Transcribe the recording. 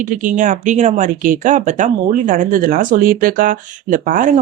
இருக்கீங்க அப்படிங்கிற மாதிரி கேட்க அப்பதான் மௌலி நடந்ததெல்லாம் சொல்லிட்டு இருக்கா. இந்த பாருங்க.